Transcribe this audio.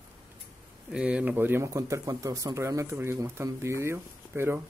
No podríamos contar cuántos son realmente porque como están divididos, pero